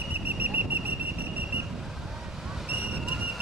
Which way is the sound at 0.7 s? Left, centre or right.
Right.